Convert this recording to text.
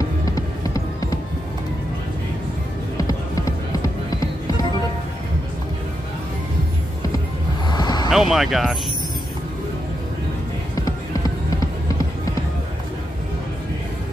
Oh my gosh.